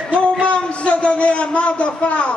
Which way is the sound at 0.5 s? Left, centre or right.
Left.